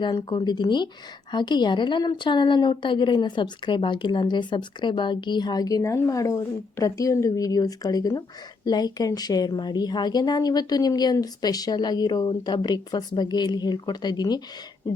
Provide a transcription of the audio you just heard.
ಅಂದ್ಕೊಂಡಿದ್ದೀನಿ. ಹಾಗೆ ಯಾರೆಲ್ಲ ನಮ್ಮ ಚಾನಲ್ನ ನೋಡ್ತಾ ಇದ್ದೀರಾ, ಇನ್ನೂ ಸಬ್ಸ್ಕ್ರೈಬ್ ಆಗಿಲ್ಲ ಅಂದರೆ ಸಬ್ಸ್ಕ್ರೈಬ್ ಆಗಿ. ಹಾಗೆ ನಾನು ಮಾಡೋ ಪ್ರತಿಯೊಂದು ವೀಡಿಯೋಸ್ಗಳಿಗೂ like and share ಮಾಡಿ. ಹಾಗೆ ನಾನಿವತ್ತು ನಿಮಗೆ ಒಂದು ಸ್ಪೆಷಲ್ ಆಗಿರೋವಂಥ ಬ್ರೇಕ್ಫಾಸ್ಟ್ ಬಗ್ಗೆ ಇಲ್ಲಿ ಹೇಳ್ಕೊಡ್ತಾ ಇದ್ದೀನಿ.